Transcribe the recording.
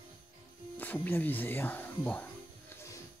Faut bien viser, hein. Bon.